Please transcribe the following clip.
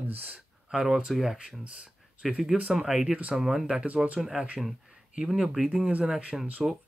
Are also your actions. So if you give some idea to someone, that is also an action. Even your breathing is an action. So